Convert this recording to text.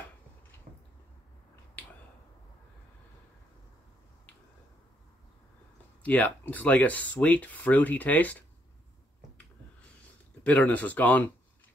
Yeah, it's like a sweet, fruity taste. The bitterness is gone.